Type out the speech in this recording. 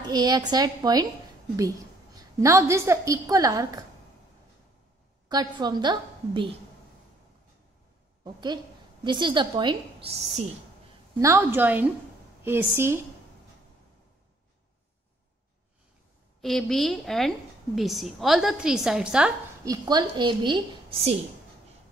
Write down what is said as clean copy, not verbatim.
AX at point B. Now this the equal arc cut from the B. Okay, this is the point C. Now join AC, AB and BC. All the three sides are equal, A, B, C.